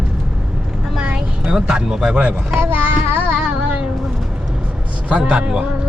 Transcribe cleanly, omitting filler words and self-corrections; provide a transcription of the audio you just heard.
ทำไม ไปมันตันบ่ไปบ่ได้บ่ บ๊ายบาย ทางตันบ่